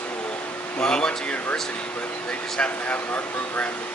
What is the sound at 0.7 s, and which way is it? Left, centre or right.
Speech, left.